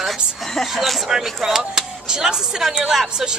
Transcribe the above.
She loves Army Crawl. She loves to sit on your lap, so she.